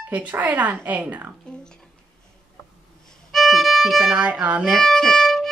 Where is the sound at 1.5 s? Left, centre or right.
Centre.